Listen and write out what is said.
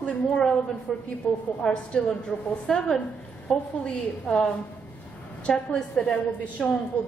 More relevant for people who are still on Drupal 7. Hopefully, checklist that I will be showing will